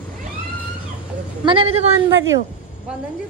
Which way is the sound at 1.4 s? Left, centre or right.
Right.